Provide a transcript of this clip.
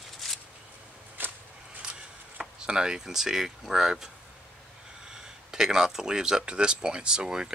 So now you can see where I've taken off the leaves up to this point. So we've